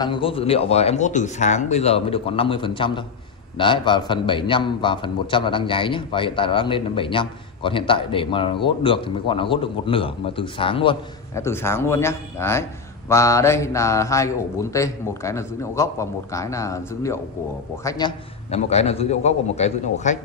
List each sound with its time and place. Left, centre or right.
0.0 s a man's voice: centre